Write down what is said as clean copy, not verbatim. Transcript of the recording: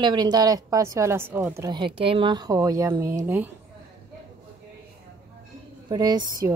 Le brindar espacio a las otras. Aquí hay más joya, miren. Precioso.